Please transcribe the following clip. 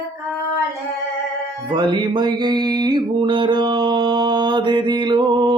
கால. வலிமையை உணராதெதிலோ.